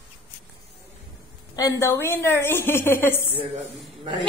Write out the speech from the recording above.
And the winner is...